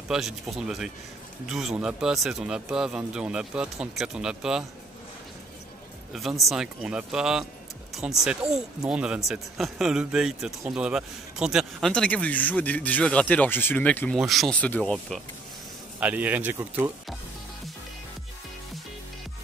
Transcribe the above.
Pas, j'ai 10% de batterie. 12 on n'a pas, 7 on n'a pas, 22 on n'a pas, 34 on n'a pas, 25 on n'a pas, 37, oh non on a 27, le bait, 32 on n'a pas, 31. En même temps les gars, vous jouez à des jeux à gratter alors que je suis le mec le moins chanceux d'Europe. Allez, RNG Cocteau.